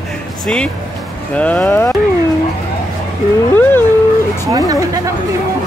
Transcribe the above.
See? Ah. Ooh, it's Nemo.